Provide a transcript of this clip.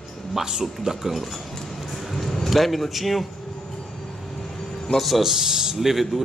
Baçou tudo a canga. 10 minutinhos. Nossas leveduras.